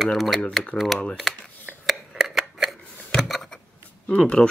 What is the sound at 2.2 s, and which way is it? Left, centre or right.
Scissors, centre.